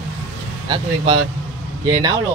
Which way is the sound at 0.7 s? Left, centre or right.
Centre.